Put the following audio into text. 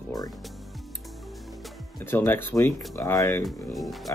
Glory. Until next week, I